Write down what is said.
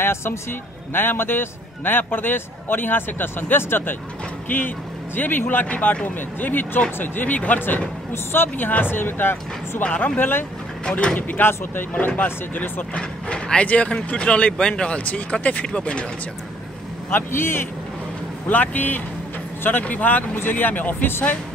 नया शमसी, नया मधेश, नया प्रदेश और यहाँ से एक संदेश जतै कि जे भी हुलाकी बाटो में जे भी चौक छै, जे भी घर छै, उ सब यहाँ से एक शुभ आरंभ भेलै और ये विकास होतै मलंगवा से जलेश्वर तक। आइ जे अखन टूटि रहलै, बनि रहल छै, ई कते फीट पर बनि रहल छै अखन? अब ई हुलाकी सड़क विभाग मुजेलिया में ऑफिस है।